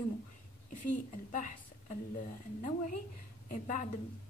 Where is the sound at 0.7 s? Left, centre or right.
Left.